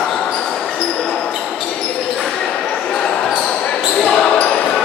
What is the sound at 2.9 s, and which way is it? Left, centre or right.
Basketball bounce, centre.